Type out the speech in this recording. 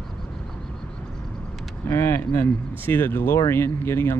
All right, and then see the DeLorean getting